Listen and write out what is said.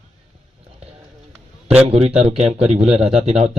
પ્રેમ ગુરુ તારું કેમ કરી ભૂલે રાધા તેના.